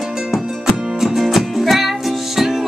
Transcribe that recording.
Crash and